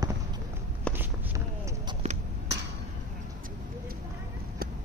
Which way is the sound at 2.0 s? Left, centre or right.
Right.